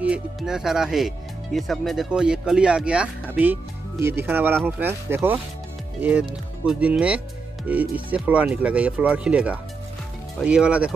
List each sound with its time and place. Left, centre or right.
0.0 s speech: centre